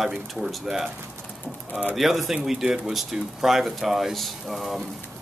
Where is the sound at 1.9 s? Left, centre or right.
Centre.